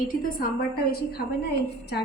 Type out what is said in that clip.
মিঠি তো সাম্বারটা বেশি খাবে না, এই।